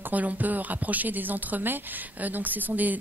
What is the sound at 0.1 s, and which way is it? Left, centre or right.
A woman's voice, right.